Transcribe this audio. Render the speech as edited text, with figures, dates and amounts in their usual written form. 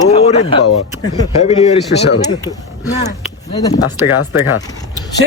ওরে বাবা, happy new year special. আস্তে খা, আস্তে খা।